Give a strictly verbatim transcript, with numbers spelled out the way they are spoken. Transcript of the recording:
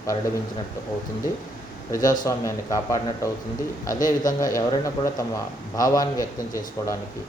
పరిడవించినట్టు అవుతుంది, ప్రజాస్వామ్యాన్ని కాపాడినట్టు అవుతుంది. అదేవిధంగా ఎవరైనా కూడా తమ భావాన్ని వ్యక్తం చేసుకోవడానికి.